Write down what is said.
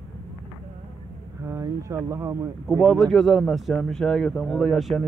Hə, inşallah hamı Qubadlı gözəl məskənmiş, həqiqətən burada yaşayan.